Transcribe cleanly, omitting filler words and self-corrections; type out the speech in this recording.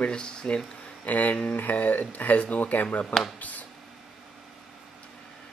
Slim and has no camera bumps.